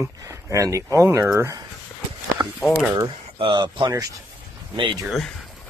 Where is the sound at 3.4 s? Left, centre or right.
Right.